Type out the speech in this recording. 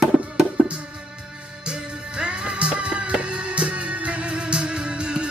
In very many.